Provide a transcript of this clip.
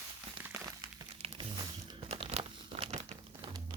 Birazcık.